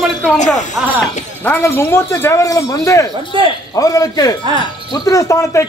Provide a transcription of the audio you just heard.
அளித்து வந்தோம். நாங்கள் மும்மூர்த்தி தேவர்களும் வந்து அவர்களுக்கு புத்திரஸ்தானத்தை.